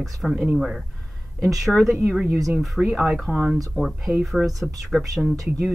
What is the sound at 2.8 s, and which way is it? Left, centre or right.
Speech, centre.